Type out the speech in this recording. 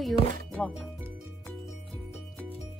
You look.